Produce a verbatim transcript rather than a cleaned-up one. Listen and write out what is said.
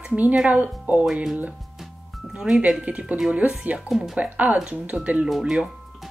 Mineral Oil. Non ho idea di che tipo di olio sia, comunque ha aggiunto dell'olio.